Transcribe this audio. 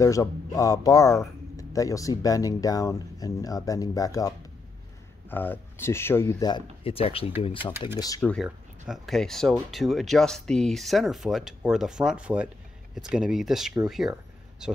There's a bar that you'll see bending down and bending back up to show you that it's actually doing something, this screw here. Okay, so to adjust the center foot or the front foot, it's going to be this screw here. So